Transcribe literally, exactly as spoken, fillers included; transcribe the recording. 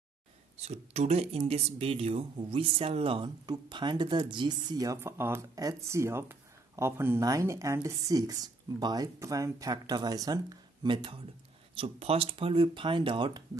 So today in this video we shall learn to find the G C F or H C F of nine and six by prime factorization method. So first of all we find out